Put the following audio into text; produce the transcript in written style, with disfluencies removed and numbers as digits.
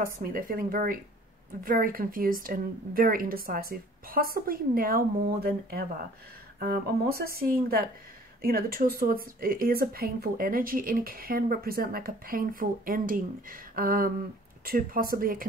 Trust me, they're feeling very, very confused and very indecisive, possibly now more than ever. I'm also seeing that, you know, the Two of Swords is a painful energy, and it can represent like a painful ending to possibly a